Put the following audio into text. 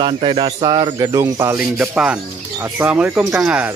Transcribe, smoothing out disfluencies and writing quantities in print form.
Lantai dasar gedung paling depan. Assalamualaikum Kang Har.